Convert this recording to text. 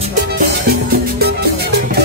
(no speech)